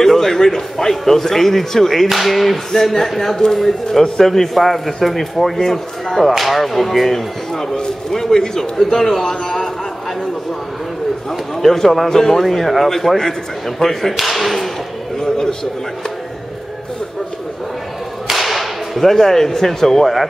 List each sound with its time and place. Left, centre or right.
0.0 s a man's voice: centre
2.7 s a man's voice: centre
6.3 s speech: centre
7.5 s speech: left
8.1 s a man's voice: centre
11.6 s a man's voice: centre
14.1 s speech: centre
15.1 s a sound: centre
18.3 s whip: centre